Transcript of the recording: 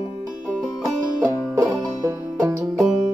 (no speech)